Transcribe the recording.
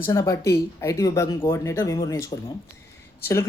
Janasena party IT విభాగం coordinator, Vemuru నియోజకవర్గం. చిలక.